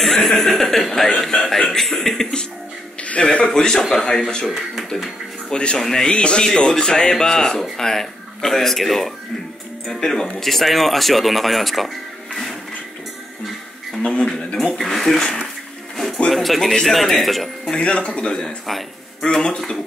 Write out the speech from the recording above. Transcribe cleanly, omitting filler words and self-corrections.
はいはい。でもやっぱりポジションから入りましょうよ、本当に。ポジションね、いいシートを買えば、はい、いいんですけど、やってればもっと。実際の足はどんな感じなんですか？ちょっとこんなもんじゃない。でもっと寝てるしね。こういう感じ。さっき寝てないって言ったじゃん。この膝の角度あるじゃないですか。はい。これがもうちょっと僕。